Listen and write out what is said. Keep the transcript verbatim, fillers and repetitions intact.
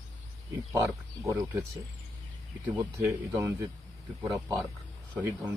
এই পার্ক গড়ে উঠেছে। ইতিমধ্যে এই ধনঞ্জয় ত্রিপুরা পার্ক, শহীদ।